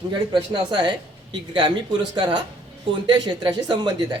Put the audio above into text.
तुमच्याकडे प्रश्न असा आहे की ग्रॅमी पुरस्कार हा कोणत्या क्षेत्राशी संबंधित आहे?